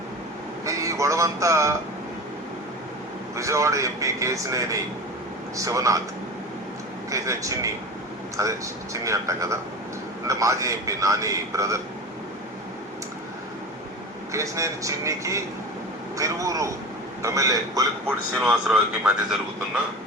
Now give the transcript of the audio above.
ఈ గొడవంతా విజయవాడ ఎంపీ కేశినేని శివనాథ్, కేశినేని చిన్ని, అదే చిన్ని అంటాం కదా, అంటే మాజీ MP Nani brother Kesineni చిన్నికి Tiruvuru MLA Kolikapudi శ్రీనివాసరావుకి మధ్య జరుగుతున్న.